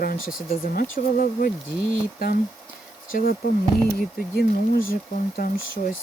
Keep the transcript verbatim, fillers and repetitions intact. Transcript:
Раньше всегда замачувала в воді, там спочатку помию, тоді ножиком там щось.